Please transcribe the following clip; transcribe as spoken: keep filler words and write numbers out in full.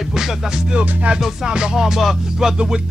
Because I still have no time to harm a brother with.